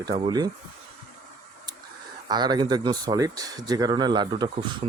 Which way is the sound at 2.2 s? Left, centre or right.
Centre.